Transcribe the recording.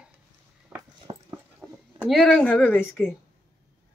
ये रंग है बेबे इसके।